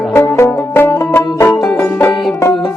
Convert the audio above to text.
প্রাণ বন্ধু তুমি।